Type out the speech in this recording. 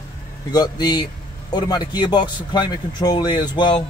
You've got the automatic gearbox for climate control there as well.